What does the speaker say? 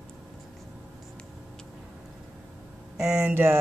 And